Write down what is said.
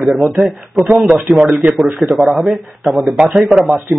এদের মধ্যে প্রথম 10টি মডেলকে পুরস্কৃত করা হবে। তার মধ্যে বাছাই করা 5টি।